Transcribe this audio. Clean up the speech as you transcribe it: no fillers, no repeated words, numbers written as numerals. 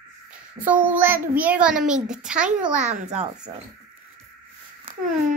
So we are gonna make the tiny lambs also.